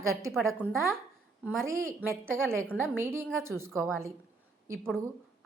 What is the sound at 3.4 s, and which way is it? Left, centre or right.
Speech, right.